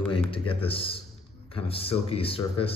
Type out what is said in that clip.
Ink to get this kind of silky surface.